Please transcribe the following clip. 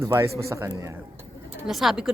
Advice mo sa kanya? Nasabi ko.